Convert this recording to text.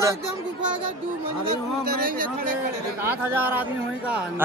एकदम गुफा का दो मंजिला 1000 आदमी होही का?